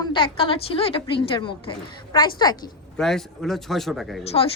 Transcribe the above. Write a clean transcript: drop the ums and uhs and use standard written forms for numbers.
এক কালার ছিল, এটা প্রিন্টের মধ্যে। প্রাইস তো একই। প্রাইস হলো 600 টাকা এগুলো। 600।